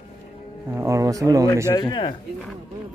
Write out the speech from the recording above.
Arabasi bilan 15 ekan.